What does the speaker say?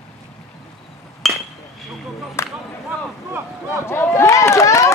Yeah, Joe!